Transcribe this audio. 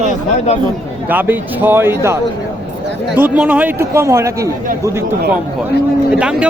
গাবি 6 দাঁত। দুধ মনে হয় একটু কম হয় নাকি? দুধ একটু কম হয়। দাম কেমন?